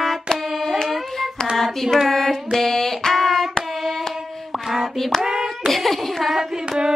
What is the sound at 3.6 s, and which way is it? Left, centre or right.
Hands, centre.